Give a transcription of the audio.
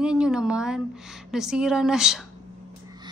Tingnan nyo naman, nasira na siya.